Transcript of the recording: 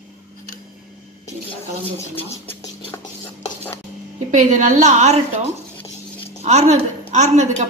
நல்லா கலந்து விட்டுடலாம். இப்போ இது நல்லா ஆறட்டும். ஆறுனதுக்கு.